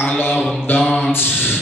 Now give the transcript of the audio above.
Alarm dance.